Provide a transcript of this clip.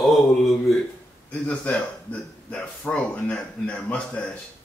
Old a little bit. It's just that fro and that mustache.